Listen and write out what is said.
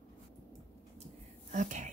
Okay.